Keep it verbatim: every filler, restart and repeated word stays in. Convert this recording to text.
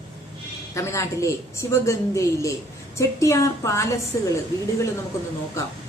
തമിഴ്നാട്ടിലെ ശിവഗംഗയിലെ ചെട്ടിയാർ പാലസുകൾ, വീടുകൾ നമുക്കൊന്ന് നോക്കാം.